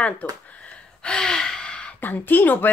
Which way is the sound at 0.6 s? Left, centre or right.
Centre.